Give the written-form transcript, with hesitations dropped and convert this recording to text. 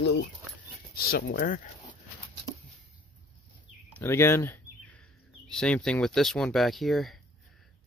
Glue somewhere. And again, same thing with this one back here.